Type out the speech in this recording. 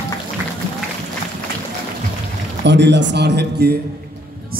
ᱟᱹᱰᱤ ᱞᱟᱥᱟᱲᱦᱮᱫ ᱜᱮ।